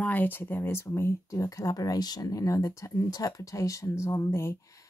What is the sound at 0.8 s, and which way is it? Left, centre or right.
Speech, left.